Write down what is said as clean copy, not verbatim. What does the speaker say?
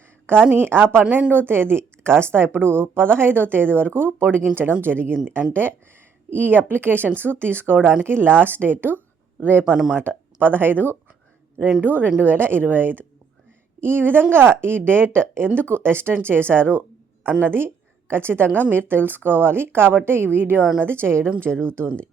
కానీ ఆ 12వ తేదీ కాస్త ఇప్పుడు 15వ తేదీ వరకు పొడిగించడం జరిగింది. అంటే ఈ అప్లికేషన్స్ తీసుకోవడానికి లాస్ట్ డేటు రేపు అనమాట, 15/2/2025. ఈ విధంగా ఈ డేట్ ఎందుకు ఎక్స్టెండ్ చేశారు అన్నది ఖచ్చితంగా మీరు తెలుసుకోవాలి. కాబట్టి ఈ వీడియో అన్నది చేయడం జరుగుతుంది.